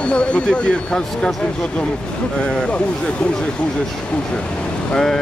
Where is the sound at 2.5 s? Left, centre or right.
Centre.